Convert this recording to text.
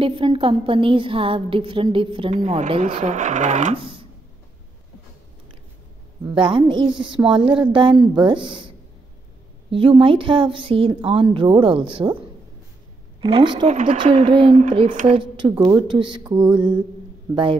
Different companies have different different models of vans. Van is smaller than bus. You might have seen on road also. Most of the children prefer to go to school by